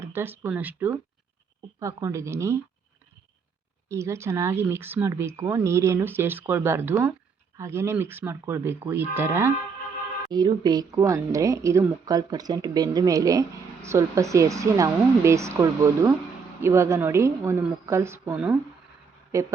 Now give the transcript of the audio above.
ಅರ್ಧ ಸ್ಪೂನಷ್ಟು ಉಪ್ಪು ಹಾಕ್ಕೊಂಡಿದ್ದೀನಿ. ಈಗ ಚೆನ್ನಾಗಿ ಮಿಕ್ಸ್ ಮಾಡಬೇಕು. ನೀರೇನು ಸೇರಿಸ್ಕೊಳ್ಬಾರ್ದು, ಹಾಗೇ ಮಿಕ್ಸ್ ಮಾಡ್ಕೊಳ್ಬೇಕು ಈ ಥರ. ನೀರು ಬೇಕು ಅಂದರೆ ಇದು 0.75% ಬೆಂದ ಮೇಲೆ ಸ್ವಲ್ಪ ಸೇರಿಸಿ ನಾವು ಬೇಯಿಸ್ಕೊಳ್ಬೋದು. ಇವಾಗ ನೋಡಿ, ಒಂದು 3/4 ಸ್ಪೂನು ಪೆಪ್ಪರ್.